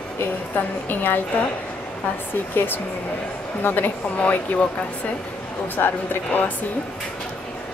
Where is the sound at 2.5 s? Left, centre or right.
Left.